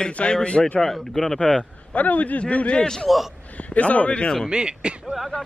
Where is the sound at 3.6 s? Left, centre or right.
Left.